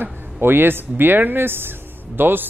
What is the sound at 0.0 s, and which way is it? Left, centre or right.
Speech, right.